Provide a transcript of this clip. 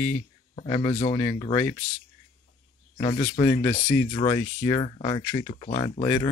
Or Amazonian grapes. And I'm just putting the seeds right here, actually, to plant later.